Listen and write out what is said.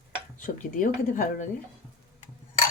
সবজি দিয়েও খেতে ভালো লাগে।